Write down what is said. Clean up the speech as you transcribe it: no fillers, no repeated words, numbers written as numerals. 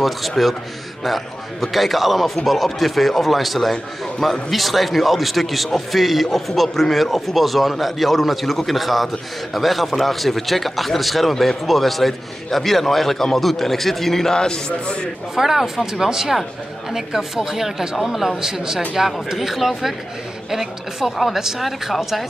Wordt gespeeld. Nou ja, we kijken allemaal voetbal op tv of langs de lijn. Maar wie schrijft nu al die stukjes op VI, op Voetbalprimeur, op Voetbalzone? Nou, die houden we natuurlijk ook in de gaten. En wij gaan vandaag eens even checken achter de schermen bij een voetbalwedstrijd. Ja, wie dat nou eigenlijk allemaal doet. En ik zit hier nu naast Fardau van Tubantia. En ik volg Heracles Almelo sinds een jaar of 3, geloof ik. En ik volg alle wedstrijden. Ik ga altijd.